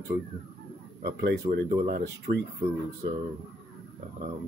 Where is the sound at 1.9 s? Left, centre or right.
Right.